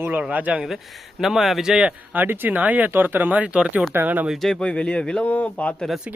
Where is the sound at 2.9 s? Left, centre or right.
Right.